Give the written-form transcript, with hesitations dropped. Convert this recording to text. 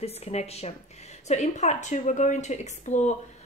This connection. So in part two, we're going to explore